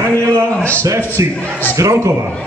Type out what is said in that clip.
Daniela Szewczyk z Gronkowa.